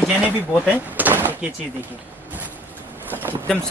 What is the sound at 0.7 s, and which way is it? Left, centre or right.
Door, right.